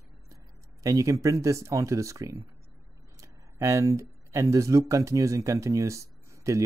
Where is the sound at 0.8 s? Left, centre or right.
Right.